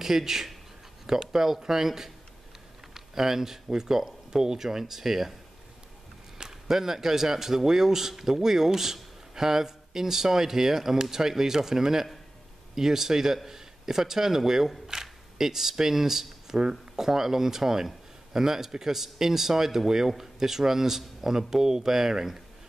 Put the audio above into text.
Linkage, got bellcrank, and we've got ball joints here. Then that goes out to the wheels. The wheels have inside here, and we'll take these off in a minute, you see that if I turn the wheel, it spins for quite a long time, and that is because inside the wheel this runs on a ball bearing.